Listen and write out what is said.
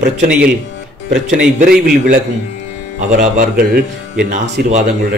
பிரச்சனை விரைவில் விலகும். அவரவர்கள் என் ஆசீர்வாதங்களுடன்.